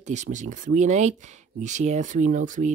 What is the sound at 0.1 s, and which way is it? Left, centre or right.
Speech, right.